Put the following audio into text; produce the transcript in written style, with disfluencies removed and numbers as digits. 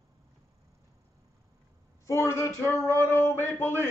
For the Toronto Maple